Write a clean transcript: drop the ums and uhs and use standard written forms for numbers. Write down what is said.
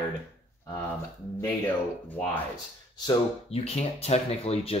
NATO-wise. So you can't technically just